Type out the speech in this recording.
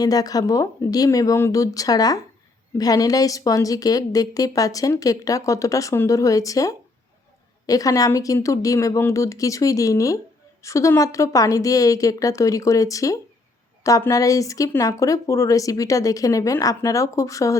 দেখাবো ডিম এবং দুধ ছাড়া vanilla spongy cake. দেখতেই পাচ্ছেন কেকটা কতটা সুন্দর হয়েছে। এখানে আমি কিন্তু ডিম এবং দুধ কিছুই দিইনি, শুধুমাত্র পানি দিয়ে এই কেকটা তৈরি করেছি। তো আপনারা স্কিপ না করে পুরো রেসিপিটা দেখে নেবেন, আপনারাও খুব সহজ।